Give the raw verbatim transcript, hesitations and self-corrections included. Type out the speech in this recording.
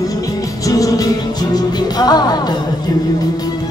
Julie, Julie, I love you.